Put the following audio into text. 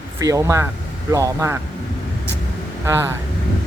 เฟี้ยวมาก หล่อมาก